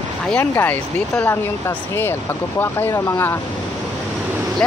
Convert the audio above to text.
Ayan guys, dito lang yung Tasheel. Pag kukuha kayo ng mga